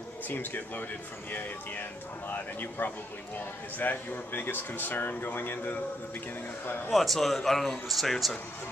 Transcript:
Teams get loaded from the A at the end a lot, and you probably won't. Is that your biggest concern going into the beginning of the playoffs? Well, I don't say it's a